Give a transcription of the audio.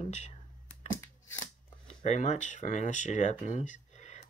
Very much from English to Japanese.